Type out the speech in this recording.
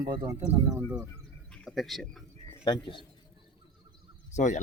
ಅಂತ ನನ್ನ ಒಂದು ಅಪೇಕ್ಷೆ. Thank you sir. So.